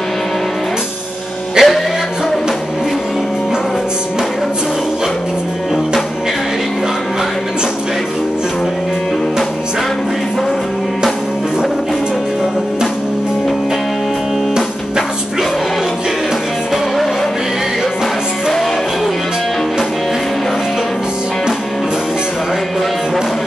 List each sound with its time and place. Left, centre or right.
1.6 s music: centre